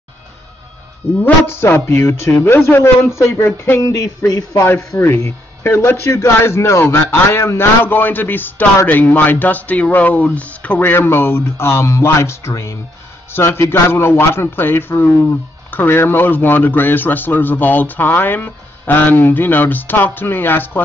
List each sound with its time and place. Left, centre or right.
1.2 s a man's voice: left
3.8 s a man's voice: left
4.6 s a man's voice: left